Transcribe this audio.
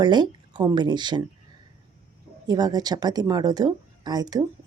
ಒಳ್ಳೆ ಕಾಂಬಿನೇಷನ್. ಇವಾಗ ಚಪಾತಿ ಮಾಡೋದು ಆಯಿತು.